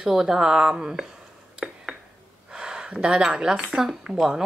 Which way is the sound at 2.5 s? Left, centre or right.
Centre.